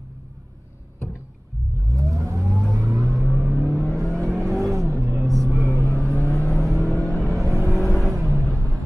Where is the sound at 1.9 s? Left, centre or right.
Right.